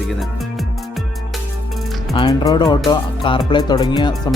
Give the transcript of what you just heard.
Android auto, CarPlay തുടങ്ങിയ.